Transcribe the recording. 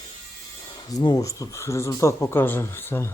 Знову ж тут результат покаже все.